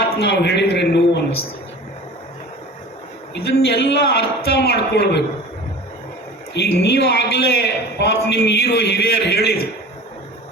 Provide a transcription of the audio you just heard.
ನಾವು ಹೇಳಿದ್ರೆ ನೋವು ಅನ್ನಿಸ್ತದೆ. ಇದನ್ನೆಲ್ಲ ಅರ್ಥ ಮಾಡ್ಕೊಳ್ಬೇಕು. ಈಗ ನೀವು ಆಗಲೇ ಪಾಪ ನಿಮ್ಮ ಹಿರಿಯರು ಹೇಳಿದ್ರು.